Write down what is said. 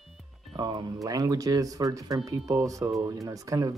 languages for different people. So, you know, it's kind of